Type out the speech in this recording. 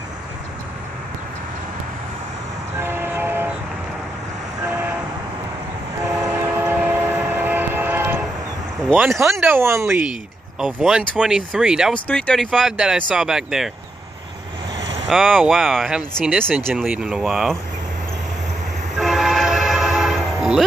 One hundo on lead of 123. That was 335 that I saw back there. Oh wow, I haven't seen this engine lead in a while.